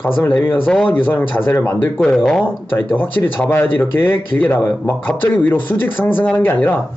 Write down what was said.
가슴을 내밀면서 유선형 자세를 만들 거예요. 자, 이때 확실히 잡아야지 이렇게 길게 나가요. 막 갑자기 위로 수직 상승하는 게 아니라.